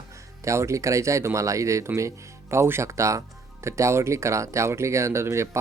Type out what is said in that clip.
त्यावर क्लिक करायचं आहे तुम्हाला. इथे तुम्ही पाहू शकता, तर त्यावर क्लिक करा. त्यावर क्लिक केल्यानंतर तुम्ही.